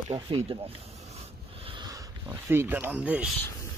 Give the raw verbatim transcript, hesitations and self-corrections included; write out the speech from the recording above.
I feed them on? I feed them on this.